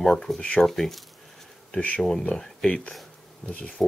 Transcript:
Marked with a Sharpie, just showing the eighth. This is 4.